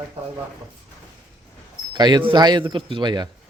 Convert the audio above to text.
काय ह्याच आहे, ह्याचं करतोस भैया.